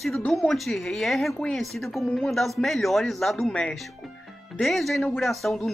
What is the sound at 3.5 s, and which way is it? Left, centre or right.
Speech, centre.